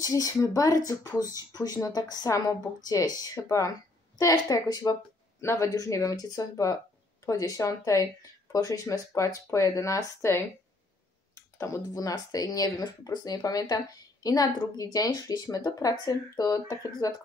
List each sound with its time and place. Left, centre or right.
0.0 s speech: left
5.4 s speech: left